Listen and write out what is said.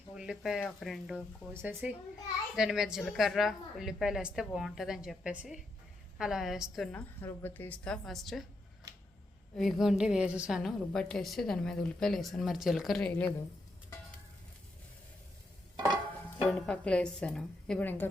ఉల్లిపాయ ఒక రెండు కోసేసి దాని మీద జీలకర్ర ఉల్లిపాయలు వేస్తే బాగుంటుంది అని చెప్పేసి అలా వేస్తున్నా. రుబ్బు తీస్తా ఫస్ట్. ఇదిగోండి వేసేసాను. రుబ్బట్టేసి దాని మీద ఉల్లిపాయలు వేసాను. మరి జీలకర్ర వేయలేదు, రెండు పక్కలు వేసాను. ఇప్పుడు ఇంకా.